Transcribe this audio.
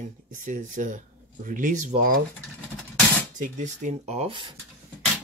It says release valve. Take this thing off.